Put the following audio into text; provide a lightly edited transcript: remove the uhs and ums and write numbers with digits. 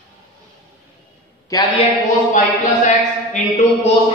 क्या दिया है? Cos pi plus x into cos।